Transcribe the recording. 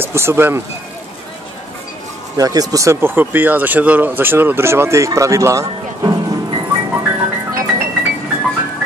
Způsobem pochopí a začne to dodržovat jejich pravidla.